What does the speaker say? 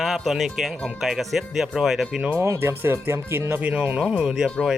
ครับตอนนี้แกงอ่อมไก่ก็เสร็จเรียบร้อยแล้วพี่น้องเตรียมเสิร์ฟเตรียมกินเนาะพี่น้องเนาะเรียบร้อย